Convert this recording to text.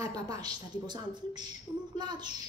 Papà sta riposando, un urlato.